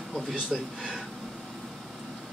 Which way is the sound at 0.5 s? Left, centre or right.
Centre.